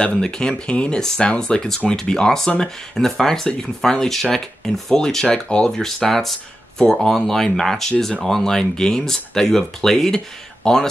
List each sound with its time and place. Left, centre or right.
0.2 s speech: centre